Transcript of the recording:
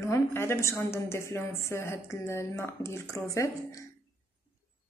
لهم عاد باش غنبدا نضيف لهم في هاد الماء ديال الكروفيت.